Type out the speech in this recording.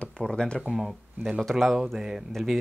Por dentro como del otro lado del vidrio.